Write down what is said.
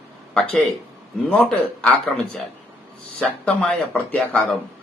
പക്ഷേ ഇങ്ങോട്ട് ആക്രമിച്ചാൽ ശക്തമായ പ്രത്യാഘാതം.